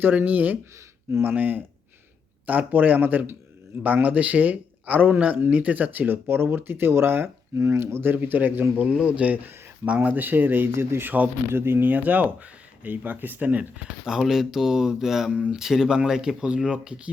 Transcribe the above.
ভিতরে নিয়ে মানে তারপরে আমাদের বাংলাদেশে আরও নিতে চাচ্ছিল। পরবর্তীতে ওরা ওদের ভিতরে একজন বলল যে বাংলাদেশের এই যদি সব যদি নিয়ে যাও এই পাকিস্তানের, তাহলে তো শেরে বাংলাকে ফজলুল হককে কী।